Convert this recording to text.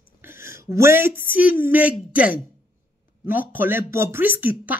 Wetin make them not collect Bobrisky?